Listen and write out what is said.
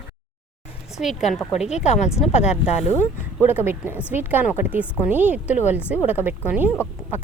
Sweet corn పకోడీకి కావాల్సిన పదార్థాలు: ఉడకబెట్టిన స్వీట్ కార్న్ ఒకటి తీసుకొని ఇత్తులు వలిసి ఉడకబెట్టుకొని ఒక.